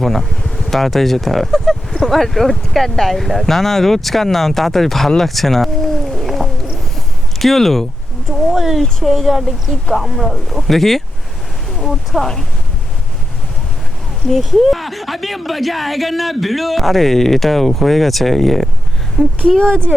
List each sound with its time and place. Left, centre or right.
0.0 s speech: centre
14.3 s speech: centre
19.1 s speech: centre